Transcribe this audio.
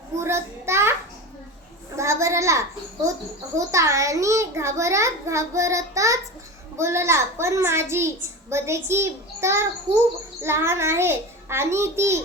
पुरता घाबरला होता आणि घाबरत घाबरतच बोलला, "पण माझी बदकी तर खूप लहान आहे आणि ती.